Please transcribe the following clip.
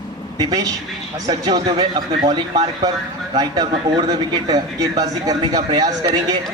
दीपेश सज्ज होते हुए अपने बॉलिंग मार्क पर right arm over the wicket गेंदबाजी करने का प्रयास करेंगे।